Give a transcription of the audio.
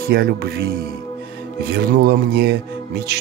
О любви, вернула мне мечту.